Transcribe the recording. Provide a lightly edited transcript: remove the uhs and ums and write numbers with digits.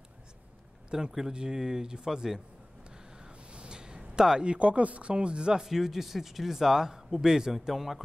Tranquilo de fazer. Tá, e quais são os desafios de se utilizar o Bazel? Então, a